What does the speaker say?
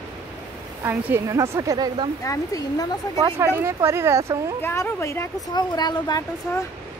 हामी चाहिँ हिँड्न नसकेर एकदम, हामी चाहिँ हिँड्न नसकेर पछाडि नै परिरहेछौँ। गाह्रो भइरहेको छ, ओह्रालो बाटो छ।